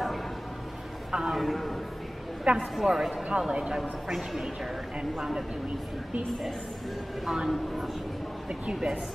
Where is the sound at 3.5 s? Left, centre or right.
Right.